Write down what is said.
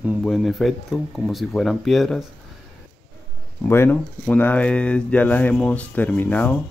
Un buen efecto, como si fueran piedras. Bueno, una vez ya las hemos terminado,